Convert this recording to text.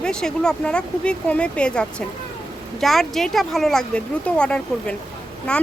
সেগুলো আপনারা খুবই কমে পেয়ে যাচ্ছেন। যার যেটা ভালো লাগবে দ্রুত অর্ডার করবেন। নাম।